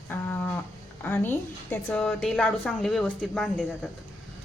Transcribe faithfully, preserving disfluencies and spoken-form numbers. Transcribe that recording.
आणि त्याचं ते लाडू चांगले व्यवस्थित बांधले जातात.